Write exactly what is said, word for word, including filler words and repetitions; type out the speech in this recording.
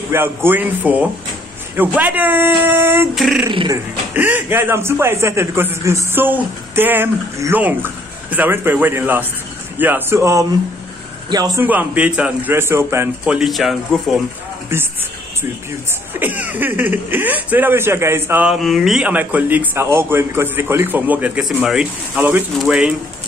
We are going for a wedding. Guys, I'm super excited because it's been so damn long since I went for a wedding last. Yeah, so um, yeah, I'll soon go and bathe and dress up and polish and go from beast to a beaut. So either way, yeah, guys, um, me and my colleagues are all going because it's a colleague from work that's getting married, and we're going to be wearing